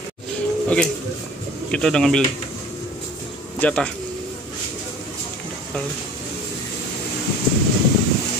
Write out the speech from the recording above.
Oke, kita udah ngambil jatah.